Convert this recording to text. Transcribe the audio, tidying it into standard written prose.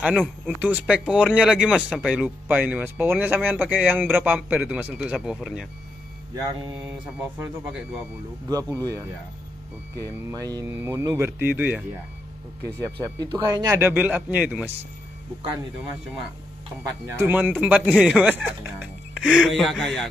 Anu, untuk spek powernya lagi Mas, sampai lupa ini Mas. Powernya sampean pakai yang berapa ampere itu Mas untuk subwoofernya? Yang subwoofer itu pakai 20. 20 ya? Iya. Oke, main mono berarti itu ya? Iya. Oke, siap-siap. Itu kayaknya ada build up-nya itu Mas. Bukan itu Mas, cuma tempatnya. Cuman tempatnya ya Mas. Tempatnya. Gaya-gaya.